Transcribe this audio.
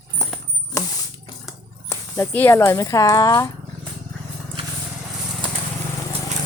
ลักกี้อร่อยไหมคะ?